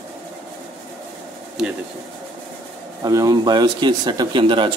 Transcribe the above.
ये देखिए, अभी हम बायोस के सेटअप के अंदर आ चुके।